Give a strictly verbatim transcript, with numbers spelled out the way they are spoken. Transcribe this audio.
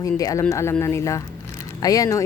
Hindi, alam na alam na nila. Ayan, oh.